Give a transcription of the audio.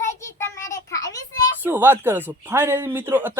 ભાજી તમારે ખાવી છે? શું વાત કરો છો? ફાઇનલી મિત્રો.